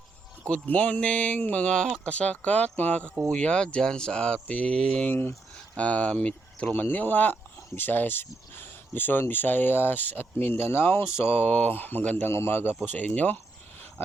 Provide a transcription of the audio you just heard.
Good morning mga kasakat, mga kakuya dyan sa ating Metro Manila, Visayas, Luzon, Visayas at Mindanao. So magandang umaga po sa inyo.